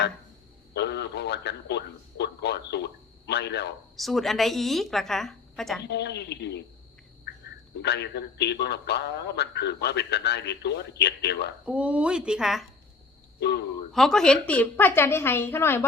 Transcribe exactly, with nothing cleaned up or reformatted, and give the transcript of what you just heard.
เออเพราะว่าฉันคนคนพ่อสูตรไม่แล้ว สูตรอันใดอีกล่ะคะพระอาจารย์ โอ้ยได้สถิติเบิ่งและป้ามันถือมาเป็นตะนายดีตัวเกียรติเดว่า อุ้ยติคะ เออ หอก็เห็นติพระอาจารย์ได้ให้เขาหน่อยบ่